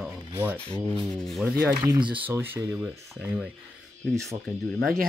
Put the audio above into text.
What? Ooh, what are the Ardites associated with? Anyway, look at these fucking dude. Imagine